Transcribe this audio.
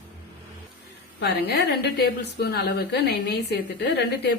பாருங்க, 2 table spoon அளவுக்கு நெய் சேர்த்துட்டு 2 டேபிள்